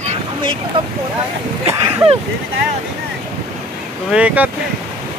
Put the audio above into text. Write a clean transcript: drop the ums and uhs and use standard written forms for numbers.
Umikot ang puta. Umikot.